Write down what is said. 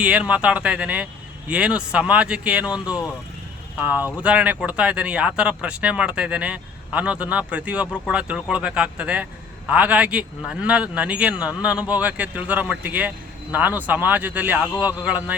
ಏನು ಮಾತಾಡ್ತಾ ಇದ್ದೇನೆ, ಏನು ಸಮಾಜಕ್ಕೆ ಏನು ಒಂದು ಉದಾಹರಣೆ ಕೊಡ್ತಾ ಇದ್ದೇನೆ, ಯಾವ ಥರ ಪ್ರಶ್ನೆ ಮಾಡ್ತಾ ಇದ್ದೇನೆ ಅನ್ನೋದನ್ನು ಪ್ರತಿಯೊಬ್ಬರು ಕೂಡ ತಿಳ್ಕೊಳ್ಬೇಕಾಗ್ತದೆ. ಹಾಗಾಗಿ ನನಗೆ ನನ್ನ ಅನುಭವಕ್ಕೆ ತಿಳಿದಿರೋ ಮಟ್ಟಿಗೆ ನಾನು ಸಮಾಜದಲ್ಲಿ ಆಗುಹೋಗುಗಳನ್ನು.